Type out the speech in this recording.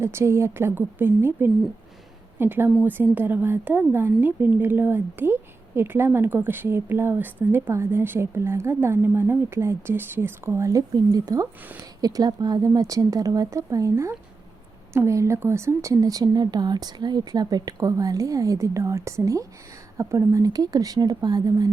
చెయ్యి అట్లా గుప్పిని పిండి ఇట్లా మూసిన తర్వాత దాన్ని పిండిలో అద్ది ఇట్లా మనకు ఒక షేప్లా వస్తుంది, పాదం షేప్ లాగా. దాన్ని మనం ఇట్లా అడ్జస్ట్ చేసుకోవాలి పిండితో. ఇట్లా పాదం వచ్చిన తర్వాత పైన వేళ్ళ కోసం చిన్న చిన్న డాట్స్లా ఇట్లా పెట్టుకోవాలి, 5 డాట్స్ని. అప్పుడు మనకి కృష్ణుడి పాదం.